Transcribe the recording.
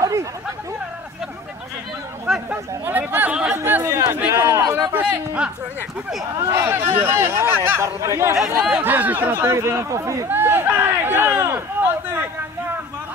Boleh passing. Dia di strategi dengan Taufik.